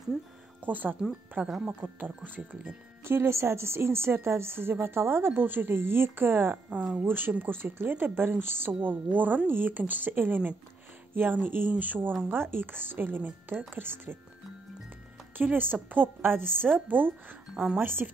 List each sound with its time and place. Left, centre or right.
0.7 s a woman's voice: right
1.5 s speech: centre
1.8 s speech: right
8.8 s a woman's voice: right
15.3 s speech: right